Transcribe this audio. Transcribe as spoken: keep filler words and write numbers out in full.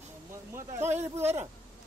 म त तँ अहिले पुग्दैन।